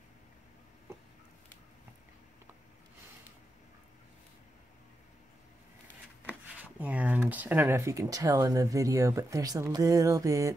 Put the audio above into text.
And I don't know if you can tell in the video, but there's a little bit